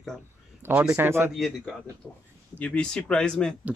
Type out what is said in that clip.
और दिखाएं बाद ये दिखा देता हूँ, ये भी इसी प्राइस में।